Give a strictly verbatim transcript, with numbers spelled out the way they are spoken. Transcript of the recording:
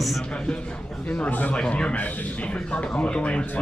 In response, I'm going to.